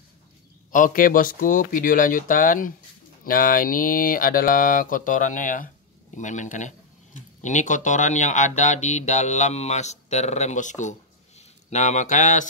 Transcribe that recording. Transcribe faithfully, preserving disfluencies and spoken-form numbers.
Oke bosku, video lanjutan. Nah, ini adalah kotorannya ya. Dimain-mainkan ya. Ini kotoran yang ada di dalam master rem bosku. Nah, makanya.